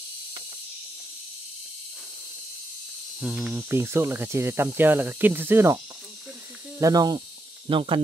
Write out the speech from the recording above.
ປີ້ງສຸກແລ້ວກໍຊິໄດ້ຕຳແຈ່ວ ແລ້ວກໍກິນຊື່ໆເນາະ. ແລ້ວນ້ອງ ຄັນ